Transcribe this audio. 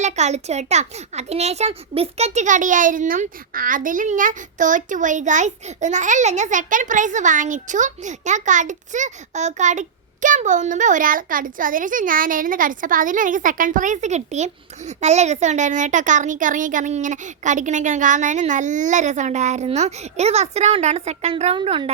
കളിച്ചു കേട്ടോ. അതിനുശേഷം ബിസ്ക്കറ്റ് കടിയായിരുന്നു. അതിലും ഞാൻ തോറ്റുപോയി ഗൈസ്. അല്ല, ഞാൻ സെക്കൻഡ് പ്രൈസ് വാങ്ങിച്ചു. ഞാൻ കടിക്കാൻ പോകുമ്പോൾ ഒരാൾ കടിച്ചു. അതിനുശേഷം ഞാനായിരുന്നു കടിച്ചപ്പോൾ അതിലും എനിക്ക് സെക്കൻഡ് പ്രൈസ് കിട്ടി. നല്ല രസമുണ്ടായിരുന്നു കേട്ടോ. കറങ്ങി കറങ്ങി കറങ്ങി ഇങ്ങനെ കടിക്കണൊക്കെ കാണാനും നല്ല രസമുണ്ടായിരുന്നു. ഇത് ഫസ്റ്റ് റൗണ്ടാണ്, സെക്കൻഡ് റൗണ്ടും.